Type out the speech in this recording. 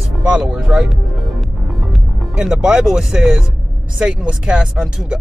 Followers, right? In the Bible, it says Satan was cast unto the